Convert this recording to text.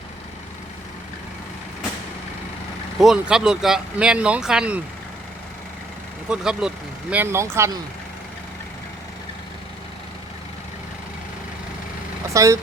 คนขับรถก็แมนหนองคัน คนขับรถแมนหนองคัน ใส่